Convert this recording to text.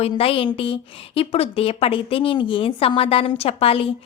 పోయిందా ఏంటి? ఇప్పుడు దీప అడిగితే నేను ఏం సమాధానం చెప్పాలి?